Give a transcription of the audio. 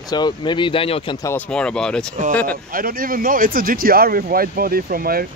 So maybe Daniel can tell us more about it. I don't even know. It's a GTR with white body from my